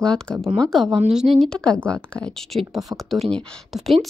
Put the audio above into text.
Гладкая бумага, а вам нужна не такая гладкая, а чуть-чуть пофактурнее, то в принципе.